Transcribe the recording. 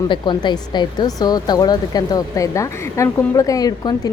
ಬೇಕು ಅಂತ ಇಷ್ಟ ಇತ್ತು. ಸೊ ತಗೊಳ್ಳೋದಕ್ಕಂತ ಹೋಗ್ತಾ ಇದ್ದ. ನಾನು ಕುಂಬಳಕಾಯಿ ಹಿಡ್ಕೊಂಡು.